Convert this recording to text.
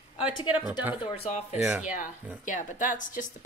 To get up to Dumbledore's office, yeah. Yeah, but that's just the